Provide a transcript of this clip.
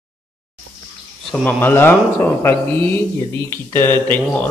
Selamat malam, selamat pagi. Jadi kita tengok.